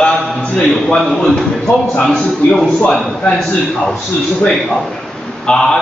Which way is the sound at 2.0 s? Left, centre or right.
Centre.